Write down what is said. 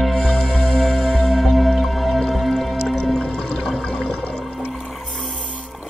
(no speech)